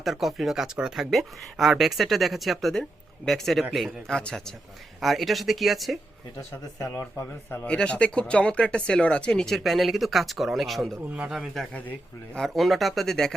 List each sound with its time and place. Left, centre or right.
0.0 s speech: centre
4.1 s speech: centre
4.9 s speech: centre
6.3 s speech: left
7.0 s speech: left
7.6 s speech: left
9.6 s speech: centre
11.7 s speech: left
12.4 s speech: centre